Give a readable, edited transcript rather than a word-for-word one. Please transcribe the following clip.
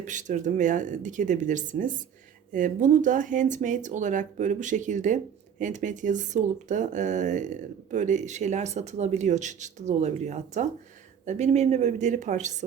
Yapıştırdım veya dikebilirsiniz. Bunu da handmade olarak böyle bu şekilde handmade yazısı olup da böyle şeyler satılabiliyor. Çıt çıtlı da olabiliyor hatta. Benim elimde böyle bir deri parçası.